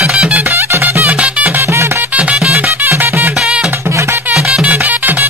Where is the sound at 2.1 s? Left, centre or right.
Right.